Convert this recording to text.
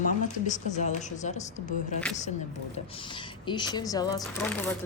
Мама тобі сказала, що зараз з тобою гратися не буде. І ще взяла спробувати.